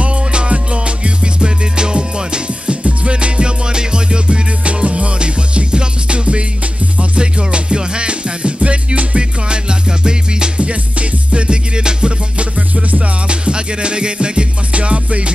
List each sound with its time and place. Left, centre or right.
0.0 s music: right
4.8 s music: right
10.6 s music: right
14.7 s music: right